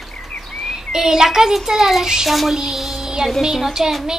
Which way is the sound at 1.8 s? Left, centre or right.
Centre.